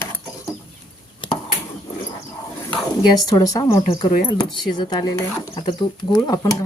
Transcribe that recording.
Gas थोडासा मोठा करूया. दूध शिजत आलेलं आहे. आता तो गूळ आपण.